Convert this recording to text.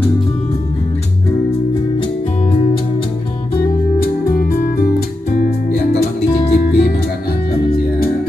Ya, tolong dicicipi makanan. Selamat siang.